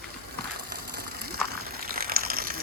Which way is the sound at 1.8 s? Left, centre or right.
Right.